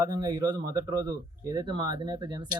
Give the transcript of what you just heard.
భాగంగా ఈరోజు మొదటి రోజు ఏదైతే మా అధినేత జనసేన.